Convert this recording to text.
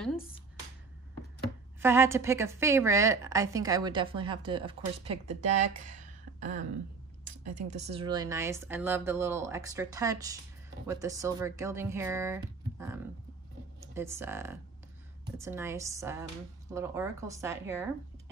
If I had to pick a favorite, I think I would definitely have to, of course, pick the deck. I think this is really nice. I love the little extra touch with the silver gilding here. It's a nice little oracle set here.